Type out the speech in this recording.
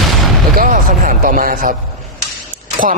แล้วก็คำถามต่อมาครับ ความ